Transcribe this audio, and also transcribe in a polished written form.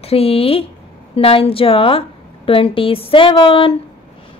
3 9 जा 27।